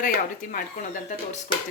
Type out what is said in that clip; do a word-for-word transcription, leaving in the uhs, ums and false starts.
ಯಾವ ರೀತಿ ಮಾಡ್ಕೊಳೋದಂತ ತೋರಿಸ್ಕೊಡ್ತೀನಿ.